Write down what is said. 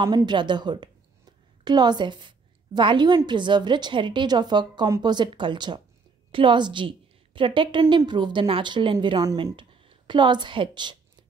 Common brotherhood. Clause F. Value and preserve rich heritage of a composite culture. Clause G. Protect and improve the natural environment. Clause H.